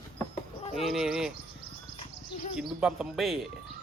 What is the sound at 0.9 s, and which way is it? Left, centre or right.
Speech, centre.